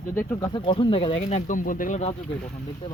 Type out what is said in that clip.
যদি একটু গাছের গঠন দেখা যায়, এখানে একদম বলতে গেলে রাজকীয় গঠন দেখতে।